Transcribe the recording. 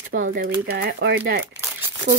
Ball that we got, or that.